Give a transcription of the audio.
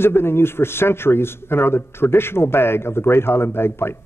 Have been in use for centuries and are the traditional bag of the Great Highland Bagpipe.